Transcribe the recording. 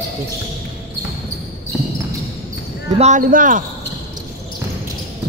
Lima, lima.